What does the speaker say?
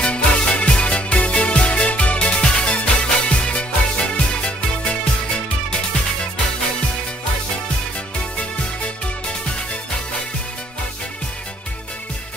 (no speech)